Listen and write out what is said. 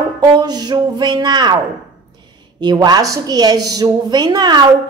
Ou Juvenal? Eu acho que é Juvenal.